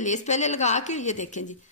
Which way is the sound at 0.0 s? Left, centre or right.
Centre.